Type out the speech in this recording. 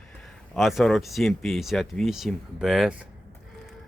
А4758 БС.